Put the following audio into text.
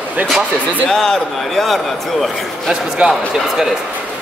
Reku, pasties, redzi? Jārunā, ir jārunā cilvēkiem. Tas pats galvenais, ja pats skaties.